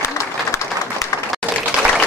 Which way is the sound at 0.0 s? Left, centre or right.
Left.